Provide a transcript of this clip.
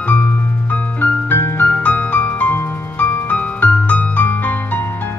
(no speech)